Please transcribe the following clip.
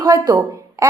হয়তো।